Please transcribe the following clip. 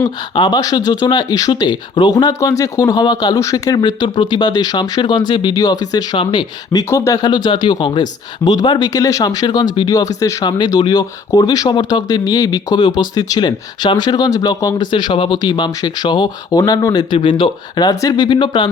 আবাস যোজনা ইস্যুতে রঘুনাথগঞ্জে খুন হওয়া কালু শেখের মৃত্যুর প্রতিবাদে শামশেরগঞ্জে বিডিও অফিসের সামনে বিক্ষোভ দেখালো জাতীয় কংগ্রেস। বুধবার বিকেলে শামশেরগঞ্জ বিডিও অফিসের সামনে দলীয় কর্মী সমর্থকদের নিয়ে এই বিক্ষোভে উপস্থিত ছিলেন শামশেরগঞ্জ ব্লক কংগ্রেসের সভাপতি ইমাম শেখ সহ অন্যান্য নেতৃবৃন্দ। রাজ্যের বিভিন্ন প্রান্ত।